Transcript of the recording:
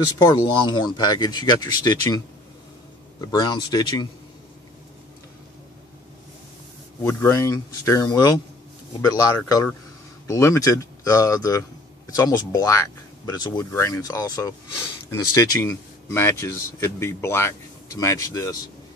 This is part of the Longhorn package. You got your stitching, the brown stitching, wood grain steering wheel, a little bit lighter color. The Limited, it's almost black, but it's a wood grain. It's also, and the stitching matches. It'd be black to match this.